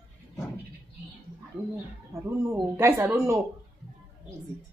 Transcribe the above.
I don't know. I don't know. Guys, I don't know. What is it?